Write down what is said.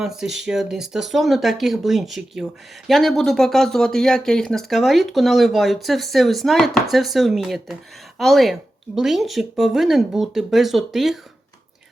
Це ще один стосовно таких блинчиків. Я не буду показувати, як я їх на сковорідку наливаю. Це все ви знаєте, це все вмієте. Але блинчик повинен бути без отих.